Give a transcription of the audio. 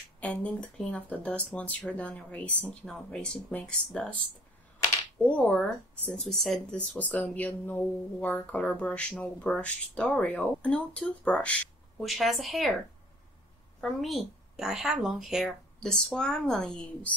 And then to clean off the dust once you're done erasing, you know, erasing makes dust. Or, since we said this was gonna be a no watercolor brush, no brush tutorial, a no toothbrush, which has a hair. From me. I have long hair. This is what I'm gonna use.